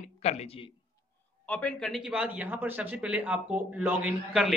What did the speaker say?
कर लीजिए। ओपन करने के बाद यहाँ पर सबसे पहले आपको लॉगिन कर लेना।